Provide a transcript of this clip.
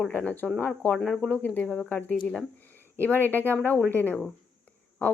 উল্টানোর জন্য। আর কর্নারগুলোও কিন্তু এভাবে কাট দিয়ে দিলাম। এবার এটাকে আমরা উল্টে নেব।